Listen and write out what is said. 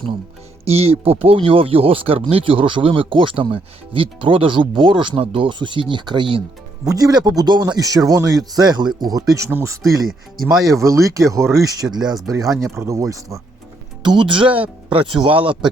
І поповнював його скарбницю грошовими коштами від продажу борошна до сусідніх країн. Будівля побудована із червоної цегли у готичному стилі і має велике горище для зберігання продовольства. Тут же працювала.